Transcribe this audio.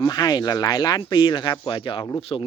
ให้หลายล้านปีแล้วครับ กว่าจะออกรูปทรง